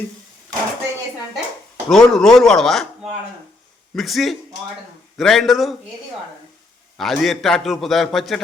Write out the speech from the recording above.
First ఏం చేసిన అంటే రోలు వాడవా? వాడను. మిక్సీ? వాడను. గ్రైండరు? ఏది వాడను. అది ఎట్ట దాని పచ్చి.